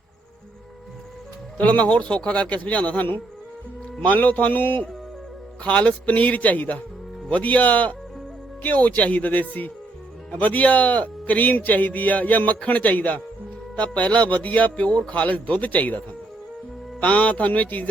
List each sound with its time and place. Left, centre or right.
1.7 s speech: left
4.0 s a man's voice: left
5.6 s speech: left
6.1 s a man's voice: left
13.9 s speech: left
14.3 s a man's voice: left